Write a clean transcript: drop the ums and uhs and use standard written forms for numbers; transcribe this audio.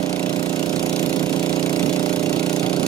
(no speech)